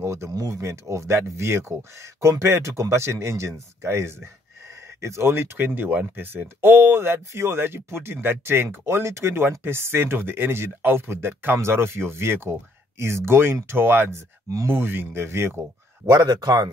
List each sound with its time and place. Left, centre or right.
0.0 s speech: right
0.3 s speech: right
16.1 s speech: right